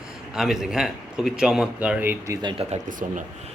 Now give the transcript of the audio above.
Amazing. হ্যাঁ, খুবই চমৎকার এই ডিজাইনটা থাকতেছে ওনার।